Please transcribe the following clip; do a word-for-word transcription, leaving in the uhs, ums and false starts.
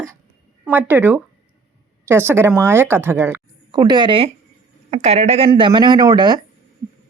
മറ്റൊരു രസകരമായ കഥകൾ. കൂട്ടുകാരെ, കരടകൻ ദമനകനോട്.